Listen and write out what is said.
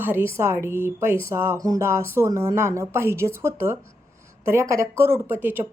भारी साडी, पैसा, हुंडा, सोनं नाणं पाहिजेच होतं. तर एखाद्या करोडपतीच्या.